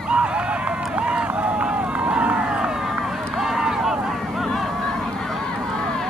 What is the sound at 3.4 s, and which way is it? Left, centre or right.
Run, centre.